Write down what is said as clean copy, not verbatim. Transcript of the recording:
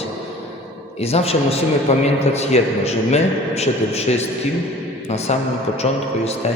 I zawsze musimy pamiętać jedno, że my przede wszystkim na samym początku jesteśmy.